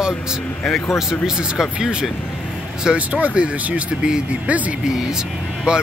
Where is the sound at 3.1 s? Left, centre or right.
Right.